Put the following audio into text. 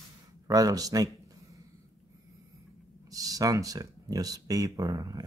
Rattlesnake. Sunset newspaper.